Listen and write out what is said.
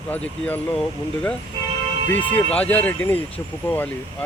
రాజకీయాల్లో ముందుగా బీసీ రాజారెడ్డిని చెప్పుకోవాలి.